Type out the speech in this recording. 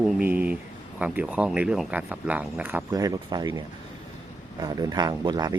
มีความเกี่ยวข้องในเรื่องของการสับรางนะครับ เพื่อให้รถไฟเนี่ย เดินทางบนรางได้